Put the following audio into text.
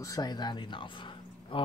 Say that enough.